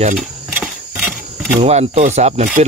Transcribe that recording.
ยัน มื้อวานโทรศัพท์นั่นเป็น